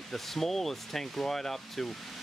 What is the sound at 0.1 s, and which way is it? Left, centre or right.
Speech, centre.